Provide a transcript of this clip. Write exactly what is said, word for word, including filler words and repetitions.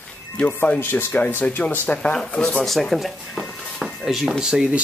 Your phone's just going, so do you want to step out for just one second? As you can see, this